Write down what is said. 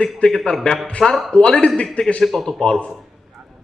দিক থেকে, তার ব্যবসার কোয়ালিটির দিক থেকে সে তত পাওয়ারফুল।